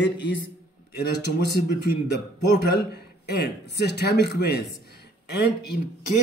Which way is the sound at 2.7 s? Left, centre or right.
Left.